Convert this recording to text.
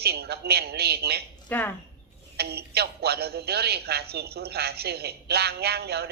สินกับแม่นเลขไหม จ้า อันเจ้ากวดเราเด้อเลข5005ซื้อให้ล่างอย่างเดียว